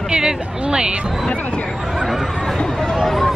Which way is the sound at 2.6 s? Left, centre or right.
Left.